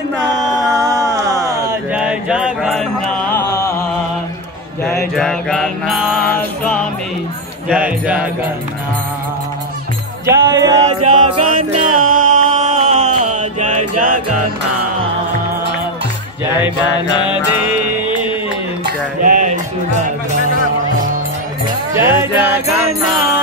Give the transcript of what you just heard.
Jai Jagannath, Jai Jagannath Swami, Jai Jagannath, Jai Jagannath, Jai Jagannath, Jai Baladev, Jai Subhadra, Jai Jagannath.